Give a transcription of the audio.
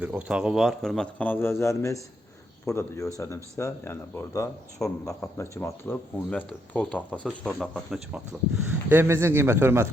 Bir otağı var, hörmətli kanal izləyicilərimiz. Burada da göstərdim sizə, yəni burada çorun lakatına kimi atılıb, ümumiyyətlə pol taxtası çorun lakatına kimi atılıb. Evimizin qiyməti, hörmətli